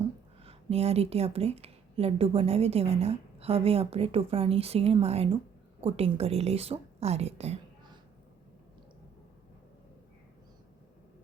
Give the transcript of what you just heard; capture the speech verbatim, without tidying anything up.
ને આ રીતે આપણે લડ્ડુ બનાવી દેવાના. હવે આપણે ટોપરાની સીણમાં એનું કોટિંગ કરી લઈશું આ રીતે.